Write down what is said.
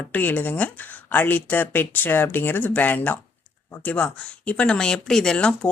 மட்டும் எழுதுங்க. அளித்த, பெற்ற அப்படிங்கிறது வேண்டாம். ஓகேவா? இப்போ நம்ம எப்படி இதெல்லாம்